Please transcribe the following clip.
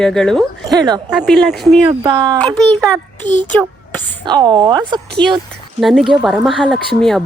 ಹೇಳು, ಹ್ಯಾಪಿ ಲಕ್ಷ್ಮಿ ಹಬ್ಬ. ಓ, so cute. ನನಗೆ ವರಮಹಾಲಕ್ಷ್ಮಿ.